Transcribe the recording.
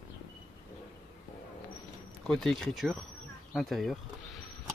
Côté écriture, intérieur.